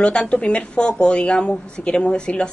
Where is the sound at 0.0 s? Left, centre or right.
Centre.